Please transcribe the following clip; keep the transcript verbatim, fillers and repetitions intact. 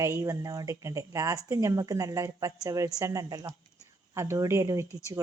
ആയി വന്നുകൊണ്ടിരിക്കുന്നുണ്ട്. ലാസ്റ്റ് നമുക്ക് നല്ല ഒരു പച്ച വെളിച്ചെണ്ണ ഉണ്ടല്ലോ, അതോടെ അതിൽ ഒറ്റിച്ച്.